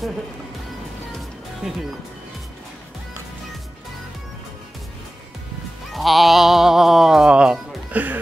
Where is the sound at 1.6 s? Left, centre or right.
Centre.